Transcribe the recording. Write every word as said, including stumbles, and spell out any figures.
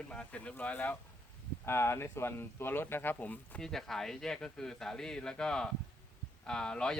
ขึ้นมาเสร็จเรียบร้อยแล้ว อ่าในส่วนตัวรถนะครับผมที่จะขายแยกก็คือสาลี่แล้วก็ อ่าล้อ